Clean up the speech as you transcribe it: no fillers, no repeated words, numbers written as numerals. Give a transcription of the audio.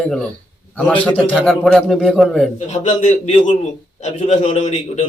গেল। আমার সাথে থাকার পরে আপনি বিয়ে করবেন? ভাবলাম যে বিয়ে করবো, আমি চলে আসলাম অটোমেটিক ওটা।